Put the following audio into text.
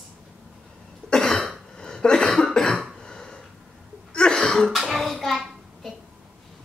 Now we got the